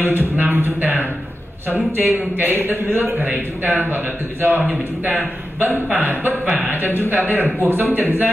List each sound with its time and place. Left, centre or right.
0.0 s a man's voice: right
3.2 s a man's voice: right
4.6 s a man's voice: right
5.9 s a man's voice: right